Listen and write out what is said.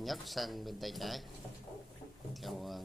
Nhấc sang bên tay trái theo.